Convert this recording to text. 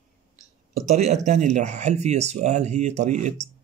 الطريقة الثانية اللي راح أحل فيها السؤال هي طريقة.